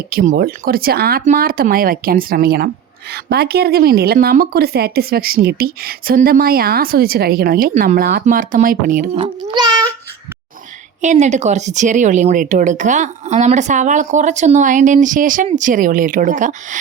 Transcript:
വയ്ക്കുമ്പോൾ കുറച്ച് ആത്മാർത്ഥമായി വയ്ക്കാൻ ശ്രമിക്കണം. ബാക്കിയാർക്കും വേണ്ടിയല്ല, നമുക്കൊരു സാറ്റിസ്ഫാക്ഷൻ കിട്ടി സ്വന്തമായി ആസ്വദിച്ച് കഴിക്കണമെങ്കിൽ നമ്മൾ ആത്മാർത്ഥമായി പണിയെടുക്കണം. എന്നിട്ട് കുറച്ച് ചെറിയ ഉള്ളിയും കൂടി ഇട്ട് കൊടുക്കുക. നമ്മുടെ സവാള കുറച്ചൊന്ന് വഴണ്ടതിന് ശേഷം ചെറിയ ഉള്ളി ഇട്ട് കൊടുക്കുക.